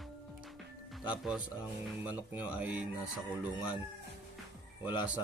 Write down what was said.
Tapos ang manok nyo ay nasa kulungan, wala sa